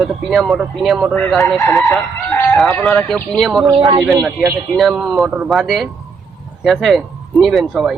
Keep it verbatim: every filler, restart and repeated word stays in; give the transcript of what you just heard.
তো pinion motor, pinion মোটরের কারণে সমস্যা। আপনারা কেউ পিনিয়াম মোটরটা নেবেন না, ঠিক আছে? পিনিয়াম মোটর বাদে, ঠিক আছে, নিবেন সবাই।